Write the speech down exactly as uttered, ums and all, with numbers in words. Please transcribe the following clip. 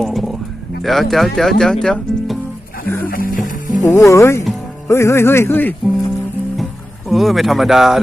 เจ้าเจ้าเจ้าเจ้าเจ้า โอ้เฮ้ยเฮ้ยเฮ้ยเฮ้ยเฮ้ย โอ้ยไม่ธรรมดา